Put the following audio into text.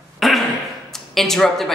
Interrupted by